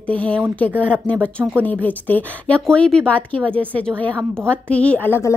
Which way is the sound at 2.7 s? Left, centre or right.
Centre.